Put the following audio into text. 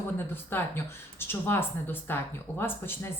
Недостатньо, що вас недостатньо. У вас почне